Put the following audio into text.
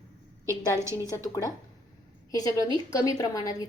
एक दालचिनीचा तुकडा. हे सगळं मी कमी प्रमाणात घेतलं.